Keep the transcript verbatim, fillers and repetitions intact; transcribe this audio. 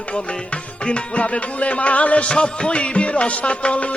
কলে, দিন ফুরাবে গুলে মালে সব হইবে রসাতল।